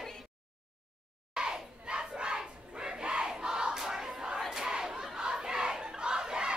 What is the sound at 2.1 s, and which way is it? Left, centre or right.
Battle cry, right.